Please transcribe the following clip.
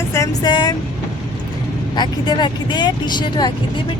Same same. Vaki they, Vaki they, T shirt Vaki they.